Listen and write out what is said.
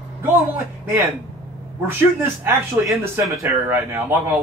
Going on, man, we're shooting this actually in the cemetery right now. I'm not gonna